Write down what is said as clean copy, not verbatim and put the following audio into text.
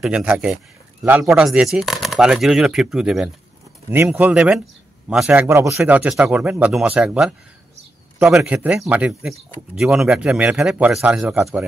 Nitrogen থাকে। লাল potash দিয়েছি, পারলে 0-0-52 দেবেন। নিমখোল দেবেন, মাসে একবার অবশ্যই দেওয়ার চেষ্টা করবেন, বা 2 মাসে একবার। টবের ক্ষেত্রে মাটির জীবাণু ব্যাকটেরিয়া মেরে ফেলে, পরে সার হিসেবে কাজ করে।